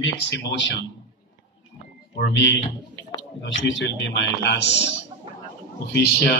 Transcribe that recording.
Mixed emotion for me because this will be my last official.